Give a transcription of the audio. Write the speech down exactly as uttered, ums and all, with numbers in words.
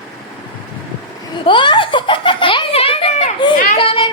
ও। কানের।